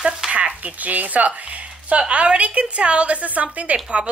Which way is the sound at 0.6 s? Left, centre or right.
Right.